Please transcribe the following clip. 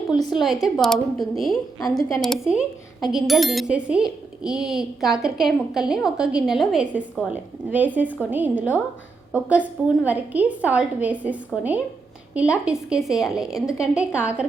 పులుసులో అయితే బాగుంటుంది. అందుకనేసి ఆ గింజలు తీసేసి ఈ కాకరకాయ ముక్కల్ని ఒక గిన్నెలో వేసేసుకోవాలి. వేసేసుకొని ఇందులో ఒక స్పూన్ వరకు సాల్ట్ వేసేసుకొని ఇలా పిసికేసేయాలి. ఎందుకంటే.